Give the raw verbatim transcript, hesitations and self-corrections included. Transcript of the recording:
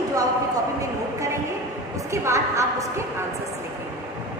जो आप अपनी कॉपी में नोट करेंगे, उसके बाद आप उसके आंसर्स लिखेंगे।